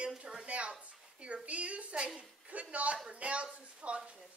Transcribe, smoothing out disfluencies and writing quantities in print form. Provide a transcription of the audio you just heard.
Him to renounce. He refused, saying he could not renounce his conscience.